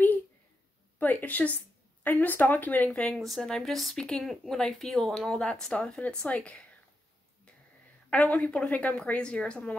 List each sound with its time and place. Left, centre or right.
0.9 s a woman's voice: left
2.9 s speech: centre
8.1 s speech: left